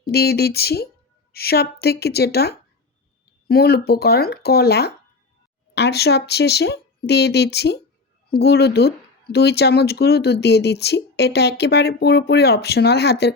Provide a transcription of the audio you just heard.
দিয়ে দিচ্ছি সব থেকে যেটা মূল উপকরণ কলা। আর সব শেষে দিয়ে দিচ্ছি গুঁড়ো দুধ, 2 চামচ গুঁড়ো দুধ দিয়ে দিচ্ছি। এটা একেবারে পুরোপুরি অপশনাল, হাতের।